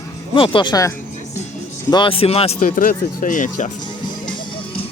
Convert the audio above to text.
Ну, то ще до 17:30 ще є час.